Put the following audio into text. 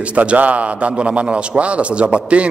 Sta già dando una mano alla squadra, sta già battendo.